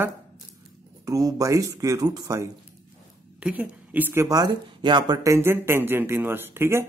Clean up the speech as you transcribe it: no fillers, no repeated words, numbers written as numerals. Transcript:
2 by square root 5, ठीक है। इसके बाद यहाँ पर tangent tangent inverse, ठीक है।